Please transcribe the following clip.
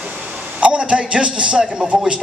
I want to take just a second before we start.